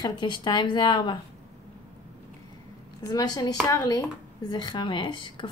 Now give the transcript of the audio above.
חלקי 2 זה 4. אז מה שנשאר לי זה 5.